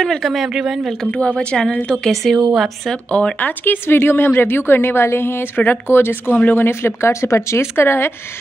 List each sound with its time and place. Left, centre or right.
0.0 s speech: centre
1.1 s a woman's voice: centre
2.0 s speech: centre
3.1 s speech: centre; by 8.1 s left